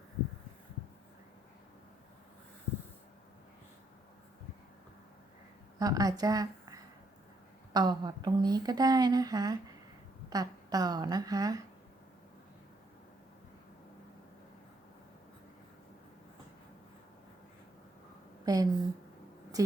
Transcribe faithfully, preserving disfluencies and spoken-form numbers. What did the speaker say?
เราอาจจะ ต่อตรงนี้ก็ได้นะคะ ตัดต่อนะคะ เป็น